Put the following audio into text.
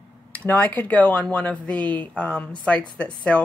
Now I could go on one of the sites that sell